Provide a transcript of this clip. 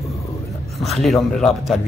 نخلي لهم الرابط تاع.